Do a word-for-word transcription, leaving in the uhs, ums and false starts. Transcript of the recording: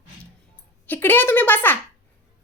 इकडे या तुम्ही, बसा.